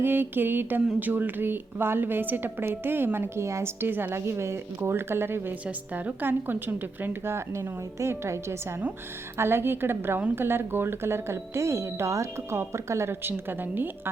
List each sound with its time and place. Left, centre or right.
0.0 s a woman's voice: right
3.4 s a woman's voice: right
5.6 s a woman's voice: right
6.2 s a woman's voice: right
7.3 s a woman's voice: right
9.4 s a woman's voice: right
12.5 s speech: right
13.2 s a woman's voice: right